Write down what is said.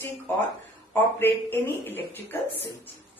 Or operate any electrical switch.